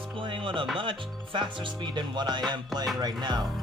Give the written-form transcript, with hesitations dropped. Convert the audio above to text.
Playing on a much faster speed than what I am playing right now.